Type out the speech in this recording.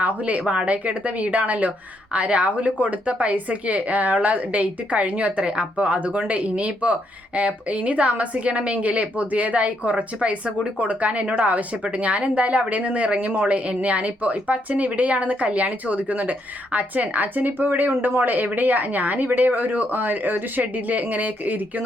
രാഹുൽ വാടകയ്ക്കെടുത്ത വീടാണല്ലോ, ആ രാഹുൽ കൊടുത്ത പൈസയ്ക്ക് ഉള്ള ഡേറ്റ് കഴിഞ്ഞു അത്രേ. അപ്പോൾ അതുകൊണ്ട് ഇനി താമസിക്കണമെങ്കിൽ പുതിയതായി കുറച്ച് പൈസ കൂടി കൊടുക്കാൻ എന്നോട് ആവശ്യപ്പെട്ടു. ഞാൻ എന്തായാലും അവിടെ നിന്ന് ഇറങ്ങി മോളെ. ഞാനിപ്പോൾ അച്ഛൻ എവിടെയാണെന്ന് കല്യാണി ചോദിക്കുന്നുണ്ട്. അച്ഛൻ ഇപ്പോൾ ഇവിടെ ഉണ്ട് മോളെ. എവിടെയാ? ഞാനിവിടെ ഒരു ഷെഡിൽ ഇങ്ങനെ ഇരിക്കുന്നു.